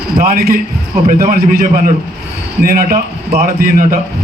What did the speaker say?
దానికి ఒక పెద్ద మనిషి బీజేపీ అన్నాడు, నేనట భారతీయునట.